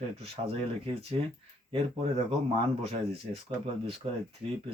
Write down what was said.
একটু সাজিয়ে লিখেছি। এরপরে দেখো, মান বসাই দিচ্ছি, square plus B square three।